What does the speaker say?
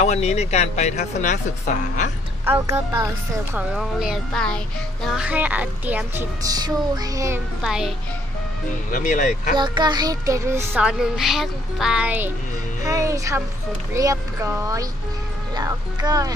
วันนี้ในการไปทัศนศึกษา เอากระเป๋าเสริมของโรงเรียนไป แล้วให้อาเตรียมทิชชู่แห้งไป แล้วมีอะไรอีกคะ แล้วก็ให้เตรียมดินสอหนึ่งแท่งไป ให้ทำผมเรียบร้อย แล้วก็